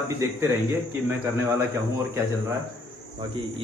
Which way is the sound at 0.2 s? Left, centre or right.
Centre.